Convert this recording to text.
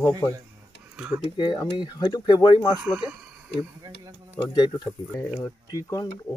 হয়। গতিকে আমি হয়তো ফেব্ৰুৱাৰী মাৰ্চলৈকে এই পৰ্যায়টো থাকিব। ত্ৰিকোণ।